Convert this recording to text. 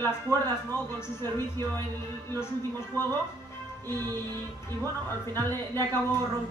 Las cuerdas, ¿no? Con su servicio en los últimos juegos y bueno, al final le acabó rompiendo.